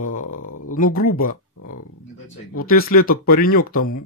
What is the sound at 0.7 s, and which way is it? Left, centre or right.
Speech, left.